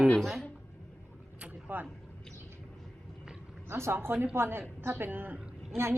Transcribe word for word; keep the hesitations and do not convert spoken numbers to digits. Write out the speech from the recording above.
ไหมเอาไปป้อน เอาสองคนที่ป้อนเนี่ยถ้าเป็นเนี่ย